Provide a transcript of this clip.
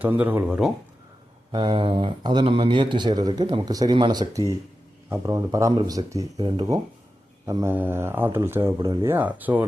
தொந்தரவுகள் வரும். அதை நம்ம நிவர்த்தி செய்கிறதுக்கு நமக்கு செரிமான சக்தி, அப்புறம் வந்து பராமரிப்பு சக்தி, இது ரெண்டுக்கும் நம்ம ஆற்றல் தேவைப்படும் இல்லையா? ஸோ.